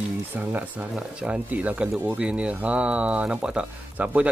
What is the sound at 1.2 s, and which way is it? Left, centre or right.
Speech, centre.